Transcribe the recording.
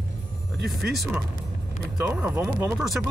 É difícil, mano. Então, meu, vamos torcer pelo